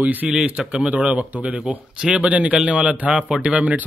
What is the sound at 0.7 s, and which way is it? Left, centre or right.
Speech, right.